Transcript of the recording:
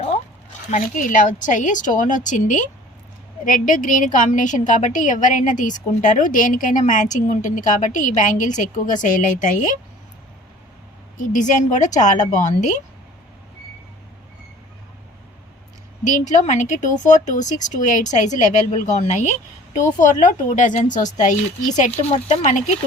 మనకి ఇలా వచ్చాయి. స్టోన్ వచ్చింది. Red green combination కాబట్టి ఎవరైనా తీసుకుంటారు. దేనికైనా మ్యాచింగ్ ఉంటుంది కాబట్టి ఈ బ్యాంగిల్స్ ఎక్కువగా సేల్ అవుతాయి. ఈ డిజైన్ కూడా చాలా బాగుంది. దీంట్లో మనకి 24, 26, 28 సైజులు అవైలబుల్గా ఉన్నాయి. 24లో 2 డజన్స్ వస్తాయి. ఈ సెట్ మొత్తం మనకి.